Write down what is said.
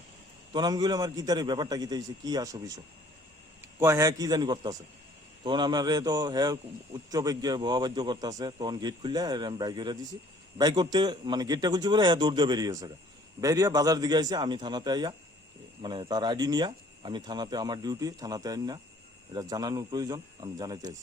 তখন আমি বললাম, আর কি তার এই ব্যাপারটা কি হয়েছে, কি আসো বিষয়? কয় হ্যাঁ, কি জানি করতেছে। তখন আমার তো হ্যাঁ উচ্চ বেগে ভবাদ্য করতেছে। তখন গেট খুললে আমি বাইক করে দিছি। বাইক করতে মানে গেটটা খুলছি বলে হ্যাঁ দৌড় দিয়ে বেরিয়েছে গা। বেরিয়ে বাজার দিকে আইসে আমি থানাতে আইয়া মানে তার আইডি নিয়া আমি থানাতে আমার ডিউটি থানাতে আইন না, এটা জানানোর প্রয়োজন, আমি জানাইতে আইছি।